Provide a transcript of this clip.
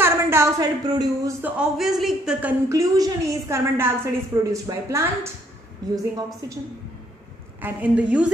Carbon dioxide produced? So obviously the conclusion is carbon dioxide is produced by plant using oxygen, and in the using